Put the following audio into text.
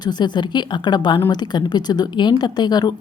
చూసేసరికి అక్కడ భానుమతి కనిపించదు. ఏంటి అత్తయ్య గారు?